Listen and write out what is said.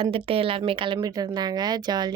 வந்துட்டு எல்லாருமே கிளம்பிட்டு இருந்தாங்க ஜாலி.